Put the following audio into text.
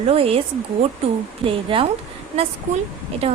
Always go to playground না school? এটা।